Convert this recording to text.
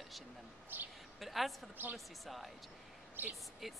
In them. But as for the policy side, it's